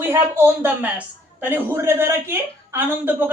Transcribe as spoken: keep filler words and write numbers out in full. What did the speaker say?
We have won the match. তাহলে hurray দ্বারা কি আনন্দ প্রকাশ।